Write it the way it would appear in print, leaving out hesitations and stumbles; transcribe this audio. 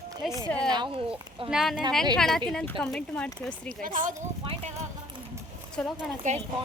Guys, ನಾವು ನಾನು ಹೆಂಗೆ ಕಾಣತ್ತೀನಿ ಅಂತ ಕಮೆಂಟ್ ಮಾಡಿ ತಿಳಿಸ್ರಿ ಗೈಸ್. ಚಲೋ ಕಾಣತ್ತೆ.